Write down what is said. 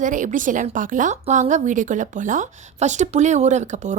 எப்படி செய்யலான்னு பார்க்கலாம். வாங்க வீடியோக்குள்ளே போகலாம். ஃபஸ்ட்டு புளியை ஊற வைக்க போகிறோம்.